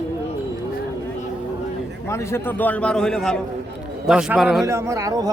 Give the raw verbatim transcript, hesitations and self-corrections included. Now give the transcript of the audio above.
মানুষের তো দশ বারো হইলে ভালো। দশ বারো হলে। আমার আরো।